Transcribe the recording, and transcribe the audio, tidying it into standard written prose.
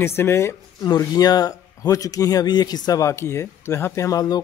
हिस्से में मुर्गियाँ हो चुकी हैं, अभी एक हिस्सा बाकी है। तो यहाँ पे हम आप लोग।